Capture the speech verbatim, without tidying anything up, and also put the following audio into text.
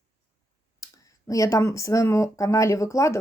Ну, я там в своєму каналі викладувала.